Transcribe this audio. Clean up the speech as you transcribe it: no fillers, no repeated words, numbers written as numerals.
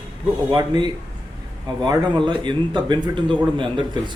ఇప్పుడు వాటిని వాడడం వల్ల ఎంత బెనిఫిట్ ఉందో కూడా మీ అందరికీ తెలుసు.